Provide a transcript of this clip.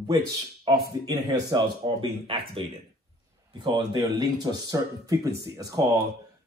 Which of the inner hair cells are being activated because they are linked to a certain frequency. It's called